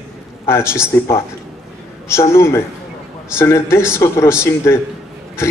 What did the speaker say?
Ai acestei patrii. Și anume, să ne descotorosim de